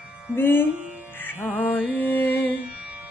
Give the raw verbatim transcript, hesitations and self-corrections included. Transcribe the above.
বিস্ময়ে।